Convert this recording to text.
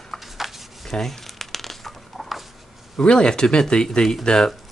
Okay. I really have to admit, the